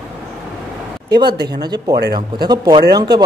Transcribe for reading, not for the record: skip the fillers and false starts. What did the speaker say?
এবার দেখে নাও যে পরের অঙ্ক। দেখো পরের অঙ্কে।